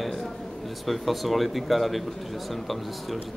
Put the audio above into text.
Že jsme vyfasovali ty karady, protože jsem tam zjistil, že